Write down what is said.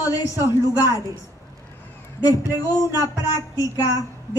De esos lugares desplegó una práctica de